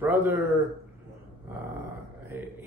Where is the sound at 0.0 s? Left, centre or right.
Centre.